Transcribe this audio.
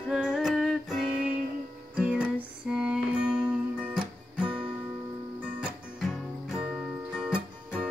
Never be the same.